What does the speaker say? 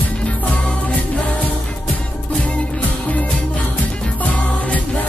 Fall in love.